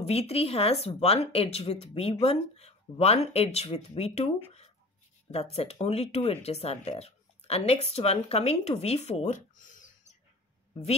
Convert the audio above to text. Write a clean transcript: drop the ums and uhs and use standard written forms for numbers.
V3 has one edge with V1, one edge with V2. That's it. Only two edges are there. And next one, coming to V4.